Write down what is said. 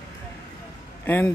And